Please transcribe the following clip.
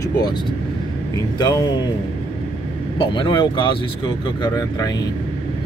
Gosta. Então, bom, mas não é o caso isso que eu quero entrar em.